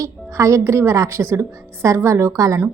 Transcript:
Hayagriva Rakshasudu సర్వలోకాలను